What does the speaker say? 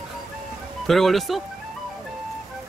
돌에 걸렸어?